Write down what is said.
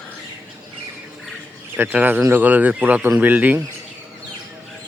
এটা রাজেন্দ্র কলেজের পুরাতন বিল্ডিং।